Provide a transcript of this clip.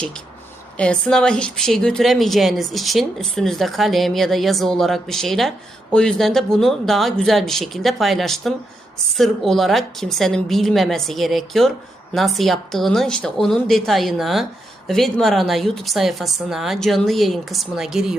Sınava hiçbir şey götüremeyeceğiniz için üstünüzde kalem ya da yazı olarak bir şeyler. O yüzden de bunu daha güzel bir şekilde paylaştım. Sır olarak kimsenin bilmemesi gerekiyor. Nasıl yaptığını, işte onun detayını Vedmarana YouTube sayfasına canlı yayın kısmına giriyor.